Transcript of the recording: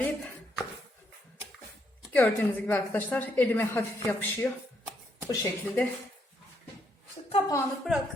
Gördüğünüz gibi arkadaşlar, elime hafif yapışıyor. Bu şekilde. Kapağını bırak.